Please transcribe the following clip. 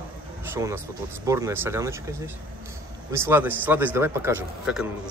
Что у нас тут? Вот сборная соляночка здесь. И сладость. Сладость давай покажем, как она.